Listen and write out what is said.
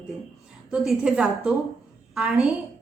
तो तिथे जातो आणि.